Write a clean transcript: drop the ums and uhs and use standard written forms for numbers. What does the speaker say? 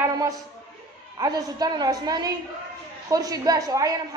على مصر. عزل السلطان العثماني خورشيد باشا وعين.